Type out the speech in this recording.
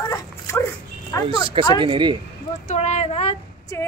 और इसका सकी नहीं रही। वो थोड़ा है ना।